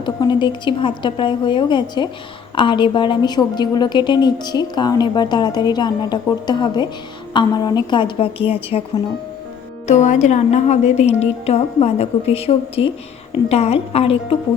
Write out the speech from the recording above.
ততক্ষণে দেখছি ভাতটা প্রায় হয়েও গেছে। আর এবার আমি সবজিগুলো কেটে নিচ্ছি, কারণ এবার তাড়াতাড়ি রান্নাটা করতে হবে, আমার অনেক কাজ বাকি আছে এখনও। তো আজ রান্না হবে ভেন্ডির টক, বাঁধাকপির সবজি, ডাল আর একটু।